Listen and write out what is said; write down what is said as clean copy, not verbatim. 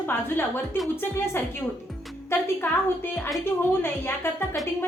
बाजूला वरती उचकल्यासारखी होते. तर ती का होते आणि ती होऊ नये याकरता कटिंग.